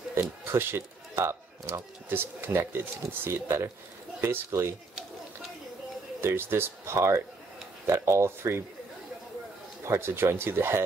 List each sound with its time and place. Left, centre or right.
0.1 s speech: right
6.2 s speech: right
9.8 s speech: right